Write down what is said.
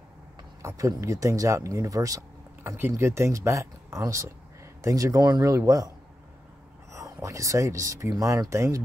I'm putting good things out in the universe. I'm getting good things back, honestly. Things are going really well. Like I say, just a few minor things.